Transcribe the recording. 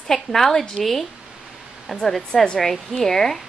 Technology. That's what it says right here.